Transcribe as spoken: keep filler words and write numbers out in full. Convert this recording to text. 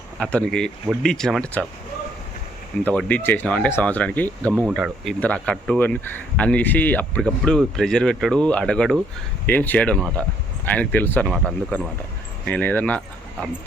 అతనికి వడ్డీ ఇచ్చినామంటే చాలు. ఇంత వడ్డీ ఇచ్చేసినామంటే సంవత్సరానికి గమ్ముగా ఉంటాడు. ఇంత నా కట్టు అని అనేసి అప్పటికప్పుడు ప్రెషర్ పెట్టడు, అడగడు, ఏం చేయడు అనమాట. ఆయనకు తెలుసు అనమాట. అందుకనమాట నేను ఏదన్నా.